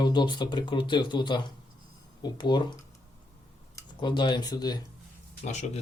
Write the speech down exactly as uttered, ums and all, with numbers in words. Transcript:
Удобства прикрутив тут упор. Вкладаємо сюди нашу.